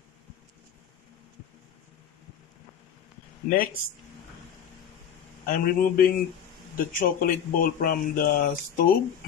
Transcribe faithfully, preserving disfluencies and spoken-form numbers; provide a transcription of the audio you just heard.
Next, I'm removing the chocolate bowl from the stove.